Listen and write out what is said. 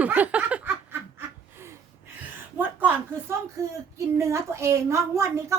งวดก่อนคือส้มคือกินเนื้อตัวเองเนาะงวดนี้ก็